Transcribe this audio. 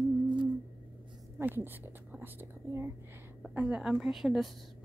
I can just get the plastic later. But I'm pretty sure this is